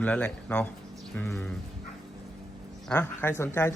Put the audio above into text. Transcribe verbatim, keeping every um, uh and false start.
แล้วแหละเนาะอืม อ่ะใครสนใจ